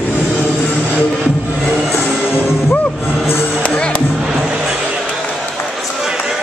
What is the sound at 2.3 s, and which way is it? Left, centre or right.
Music, left.